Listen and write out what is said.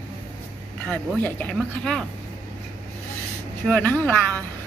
Thời buổi giờ chạy mất hết á. Xưa nắng là.